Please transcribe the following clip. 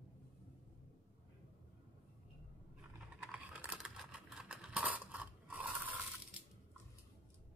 (no speech)